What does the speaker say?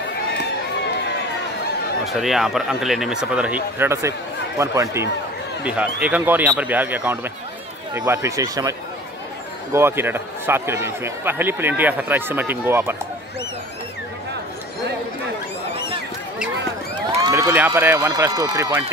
और सर यहाँ पर अंक लेने में सफल रही रेडर से 1 पॉइंट टीम बिहार। एक अंक और यहाँ पर बिहार के अकाउंट में। एक बार फिर से इस समय गोवा की रेडर 7 के बीच में पहली प्लेंटी का खतरा इस समय टीम गोवा पर। बिल्कुल यहाँ पर है 1 + 2 3 पॉइंट।